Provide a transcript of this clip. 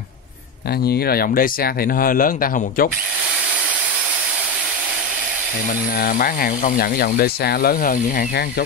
Như cái dòng DCA thì nó hơi lớn ta hơn một chút. Thì mình bán hàng cũng công nhận cái dòng DCA lớn hơn những hãng khác một chút.